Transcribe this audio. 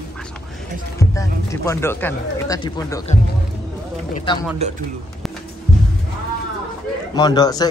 Masuk. Kita dipondokkan, kita dipondokkan. Kita mondok dulu. Mondok sik.